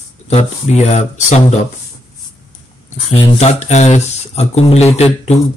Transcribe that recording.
that we have summed up, and that has accumulated to